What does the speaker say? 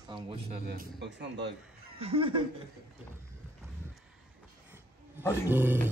Tamam boş ver ya. Baksana daha.